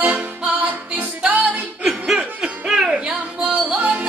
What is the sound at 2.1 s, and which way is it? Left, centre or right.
Music, centre.